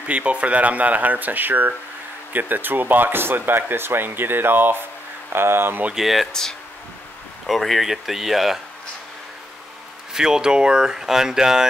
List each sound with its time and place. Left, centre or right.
0.0 s speech: right
5.9 s speech: centre
7.4 s speech: centre
10.1 s speech: centre